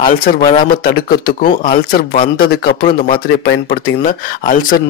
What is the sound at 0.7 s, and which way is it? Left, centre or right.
Speech, left.